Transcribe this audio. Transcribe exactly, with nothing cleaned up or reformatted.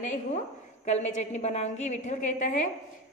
नहीं हूँ, कल मैं चटनी बनाऊंगी। विठल कहता है।